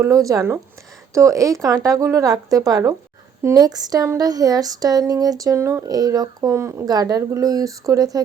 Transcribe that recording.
হলেও জানো। তো এই কাঁটাগুলো রাখতে পারো। নেক্সট আমরা হেয়ার স্টাইলিংয়ের জন্য এই রকম গার্ডারগুলো ইউজ করে থাকি।